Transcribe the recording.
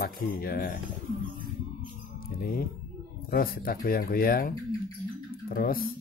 Lagi ya. Ini terus kita goyang-goyang terus.